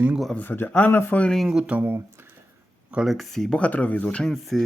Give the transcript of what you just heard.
A w zasadzie unfoilingu tomu kolekcji Bohaterowie Złoczyńcy.